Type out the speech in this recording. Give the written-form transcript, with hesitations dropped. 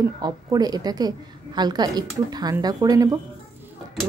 Of করে এটাকে হালকা একটু ঠান্ডা করে নেব।